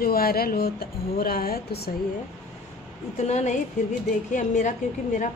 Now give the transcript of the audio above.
जो वायरल हो रहा है तो सही है, इतना नहीं फिर भी देखिए। अब मेरा, क्योंकि मेरा।